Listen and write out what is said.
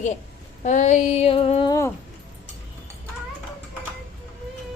ಅಯ್ಯೋ.